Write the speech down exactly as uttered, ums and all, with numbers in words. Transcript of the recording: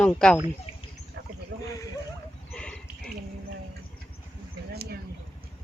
น้องเก่านี่ เอาไปลงมาสิ ยังไง ยัง